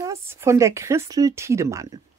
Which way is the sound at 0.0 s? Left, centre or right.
Centre.